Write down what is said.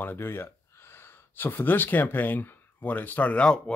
Want to do yet. So for this campaign, what it started out